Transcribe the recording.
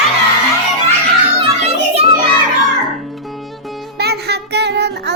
Ben Hakkı'nın.